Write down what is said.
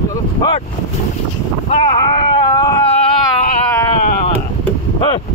हट।